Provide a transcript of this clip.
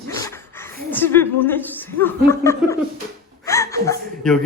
집에 보내주세요. 여기.